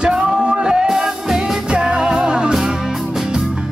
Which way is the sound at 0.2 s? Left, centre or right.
Right.